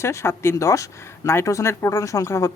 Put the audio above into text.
7 3 10। নাইট্রোজেনের প্রোটন সংখ্যা হচ্ছে।